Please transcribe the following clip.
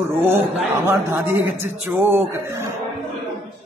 রোগ, আমার ধাঁধিয়ে গেছে চোখ।